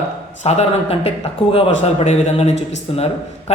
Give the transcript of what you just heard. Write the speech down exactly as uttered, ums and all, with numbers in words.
సాధారణం కంటే తక్కువగా వర్షాలు పడే విధంగానే చూపిస్తున్నారు.